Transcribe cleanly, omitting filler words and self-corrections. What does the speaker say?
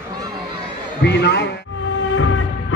We now.